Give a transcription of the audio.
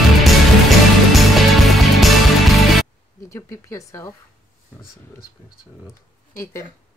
Did you peep yourself? This is this picture. Ethan.